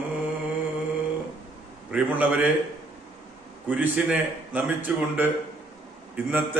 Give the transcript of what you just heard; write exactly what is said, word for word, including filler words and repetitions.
പ്രിയമുള്ളവരെ, കുരിശിനെ നമിച്ചുകൊണ്ട് ഇന്നത്തെ.